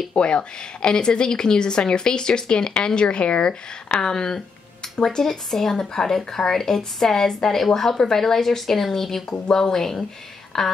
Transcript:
Oil. And it says that you can use this on your face, your skin, and your hair. What did it say on the product card? It says that it will help revitalize your skin and leave you glowing.